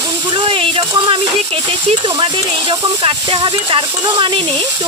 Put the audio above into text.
বেগুনগুলো এইরকম আমি যে কেটেছি, তোমাদের এইরকম কাটতে হবে তার কোনো মানে নেই।